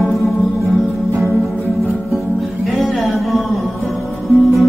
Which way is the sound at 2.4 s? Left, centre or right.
Centre.